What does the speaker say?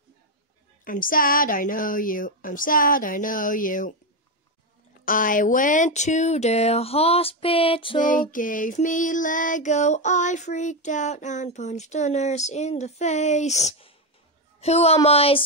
I'm sad, I know you. I'm sad, I know you. I went to the hospital. They gave me Lego. I freaked out and punched the nurse in the face. Who am I?